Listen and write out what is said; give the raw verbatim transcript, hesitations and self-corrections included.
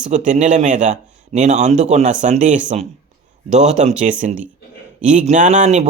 తెన్నెల మీద నేను అందుకున్న సందేశం దోహదం చేసింది. ఈ జ్ఞానాన్ని.